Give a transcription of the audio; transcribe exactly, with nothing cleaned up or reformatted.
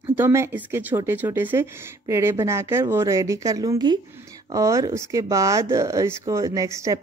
तो मैं इसके छोटे छोटे से पेड़े बनाकर वो रेडी कर लूँगी और उसके बाद इसको नेक्स्ट स्टेप।